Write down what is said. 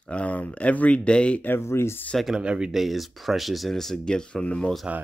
Every day, every second of every day is precious, and it's a gift from the Most High.